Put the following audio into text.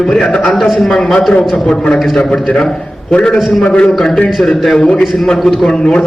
ಬರೀ ಅಂತ ಸಿನಿಮಾ ಮಾತ್ರ ಹೋಗಿ ಸಪೋರ್ಟ್ ಮಾಡಕ್ ಇಷ್ಟಪಡ್ತೀರಾ. ಒಳ್ಳೊಳ್ಳೆ ಸಿನಿಮಾಗಳು, ಕಂಟೆಂಟ್ಸ್ ಇರುತ್ತೆ, ಹೋಗಿ ಸಿನಿಮಾ ಕೂತ್ಕೊಂಡು ನೋಡ್ದಾಗ.